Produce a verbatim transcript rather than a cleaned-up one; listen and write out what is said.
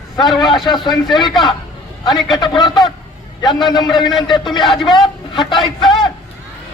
सर्व अशा स्वयंसेविका आणि गटप्रवर्तक यांना नम्र विनंती आहे, तुम्ही अजिबात हटायचं.